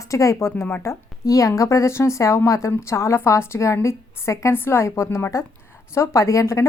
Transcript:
ఫాస్ట్గా అయిపోతుంది అన్నమాట. ఈ అంగప్రదక్షిణ సేవ మాత్రం చాలా ఫాస్ట్గా అండి, సెకండ్స్లో అయిపోతుంది అన్నమాట. సో 10 గంటల కంటే.